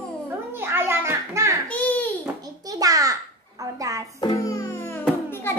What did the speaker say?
Ini ayah nak. Nah. Tidak. Adas. Tidak.